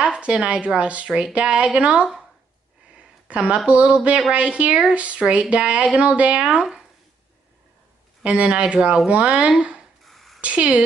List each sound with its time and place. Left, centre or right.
0.2 s speech: right
3.3 s speech: right
8.2 s speech: right
10.0 s a sound: centre
10.4 s speech: right